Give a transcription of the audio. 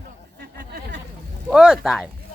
โอ้ย ตาย